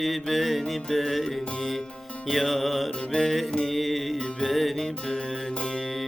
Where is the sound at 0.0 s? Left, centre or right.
Centre.